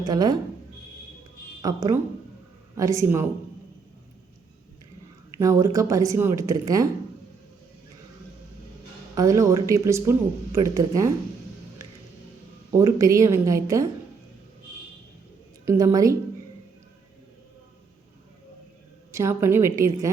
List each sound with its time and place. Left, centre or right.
0.0 s speech: centre
1.6 s speech: centre
5.4 s speech: centre
9.1 s speech: centre
11.8 s music: centre
12.7 s speech: centre
15.6 s speech: centre
19.1 s speech: centre